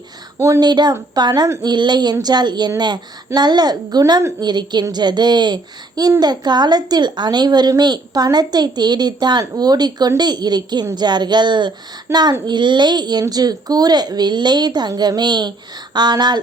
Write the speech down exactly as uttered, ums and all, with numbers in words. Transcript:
உன்னிடம் பணம் இல்லை என்றால் என்ன, நல்ல குணம் இருக்கின்றது. இந்த காலத்தில் அனைவருமே பணத்தை தேடித்தான் ஓடிக்கொண்டு இருக்கின்றார்கள். நான் இல்லை என்று கூறவில்லை தங்கமே. ஆனால்.